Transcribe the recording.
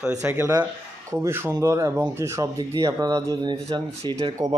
তো এই সাইকেলটা খুবই সুন্দর এবং কি সব দিক দিয়ে আপনারা যদি নিতে চান, সিটের কভার।